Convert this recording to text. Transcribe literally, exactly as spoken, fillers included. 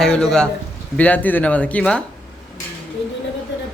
হলো গা বিলাতি ধনিয়া পাতা। কি মা? এই ধনিয়া পাতাটা।